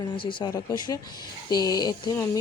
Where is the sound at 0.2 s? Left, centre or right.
Centre.